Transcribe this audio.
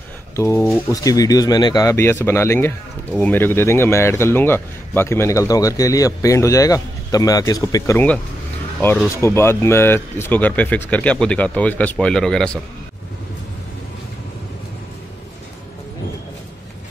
तो उसकी वीडियोस मैंने कहा भैया से बना लेंगे, वो मेरे को दे देंगे, मैं ऐड कर लूँगा। बाकी मैं निकलता हूँ घर के लिए। अब पेंट हो जाएगा तब मैं आके इसको पिक करूँगा और उसको बाद मैं इसको घर पे फिक्स करके आपको दिखाता हूँ इसका स्पॉइलर वगैरह सब।